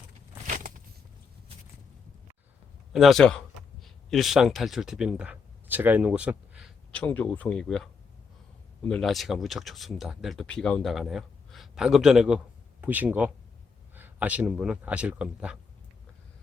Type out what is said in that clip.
안녕하세요. 일상탈출TV입니다. 제가 있는 곳은 청주 우송이고요. 오늘 날씨가 무척 좋습니다. 내일 또 비가 온다고 하네요. 방금 전에 그 보신 거 아시는 분은 아실 겁니다.